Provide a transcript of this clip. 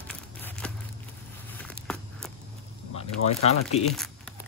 Bạn gói khá là kỹ.